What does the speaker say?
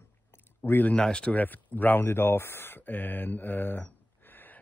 Really nice to have rounded off and.